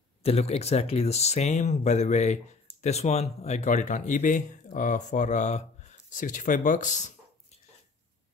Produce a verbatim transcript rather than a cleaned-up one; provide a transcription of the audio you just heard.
They look exactly the same. By the way, this one I got it on eBay uh, for uh, sixty-five bucks.